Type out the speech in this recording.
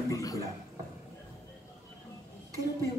Pelikula. Kailan pa yung